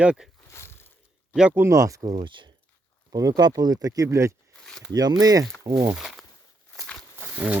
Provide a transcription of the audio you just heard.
Як у нас, коротше. Повикапали такі, блядь, ями. О. О.